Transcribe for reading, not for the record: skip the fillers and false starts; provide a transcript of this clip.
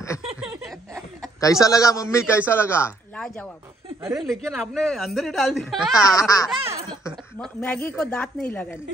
कैसा लगा मम्मी, कैसा लगा? लाजवाब. अरे, लेकिन आपने अंदर ही डाल दिया. मैगी को दांत नहीं लगा.